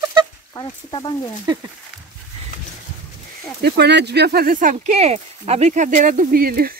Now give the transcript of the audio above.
Parece que tá banguela. Depois nós devíamos fazer, sabe o quê? A brincadeira do milho.